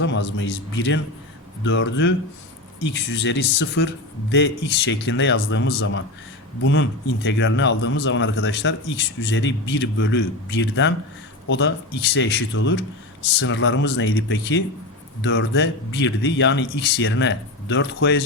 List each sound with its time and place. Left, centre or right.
0.0 s a man's voice: left